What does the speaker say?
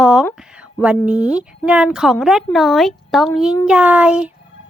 2 วันนี้งานของแรดน้อยต้องยิ่งใหญ่